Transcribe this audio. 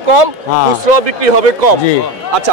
কম, খুচরো বিক্রি হবে কম। জি। আচ্ছা।